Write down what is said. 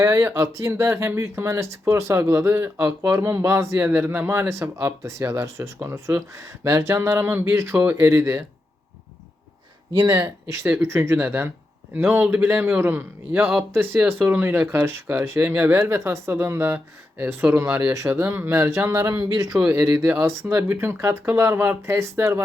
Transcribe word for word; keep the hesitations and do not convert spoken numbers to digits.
Kayayı atayım derken büyük ihtimalle spor salgıladı. Akvaryumun bazı yerlerinde maalesef aptasiyalar söz konusu. Mercanlarımın birçoğu eridi. Yine işte üçüncü neden. Ne oldu bilemiyorum. Ya aptasiya sorunuyla karşı karşıyayım ya velvet hastalığında e, sorunlar yaşadım. Mercanlarımın birçoğu eridi. Aslında bütün katkılar var, testler var.